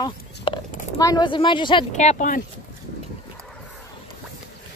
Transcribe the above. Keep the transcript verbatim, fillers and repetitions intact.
Mine wasn't, mine just had the cap on.